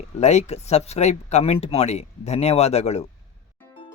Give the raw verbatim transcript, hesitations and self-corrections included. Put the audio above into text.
Like, subscribe, comment ಮಾಡಿ. ಧನ್ಯವಾದಗಳು.